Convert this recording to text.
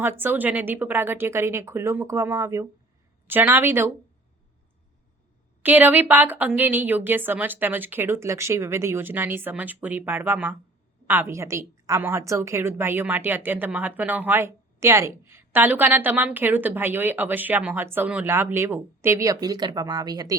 મહોત્સવ, જેને દીપ પ્રાગટ્ય કરીને ખુલ્લો મૂકવામાં આવ્યો. જણાવી દઉં કે રવિ પાક અંગેની યોગ્ય સમજ તેમજ ખેડૂતલક્ષી વિવિધ યોજનાની સમજ પૂરી પાડવામાં આવી હતી. આ મહોત્સવ ખેડૂત ભાઈઓ માટે અત્યંત મહત્વનો હોય ત્યારે તાલુકાના તમામ ખેડૂત ભાઈઓએ અવશ્ય આ મહોત્સવનો લાભ લેવો તેવી અપીલ કરવામાં આવી હતી.